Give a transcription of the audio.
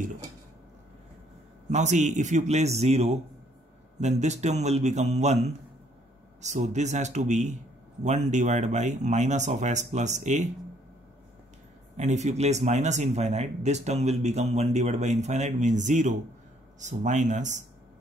Now see, if you place 0, then this term will become 1. So this has to be 1 divided by minus of s plus a. And if you place minus infinite, this term will become 1 divided by infinite, means 0. So minus